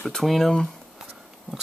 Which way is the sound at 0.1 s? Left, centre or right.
Centre.